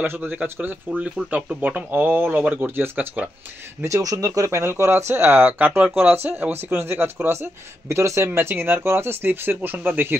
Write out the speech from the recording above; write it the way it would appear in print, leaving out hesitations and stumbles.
সুতো দিয়ে কাজ করা আছে, fully full top to bottom all over gorgeous কাজ করা। নিচে খুব সুন্দর করে প্যানেল করা আছে, কাটওয়ার্ক করা আছে এবং সিকোয়েন্স দিয়ে কাজ করা আছে। ভিতরে same matching inner করা আছে। স্লিভসের পোর্শনটা দেখিয়ে।